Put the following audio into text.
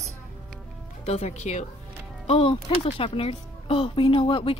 Those are cute. Oh, pencil sharpeners. Oh, we know what? We